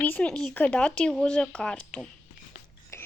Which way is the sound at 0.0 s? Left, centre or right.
Left.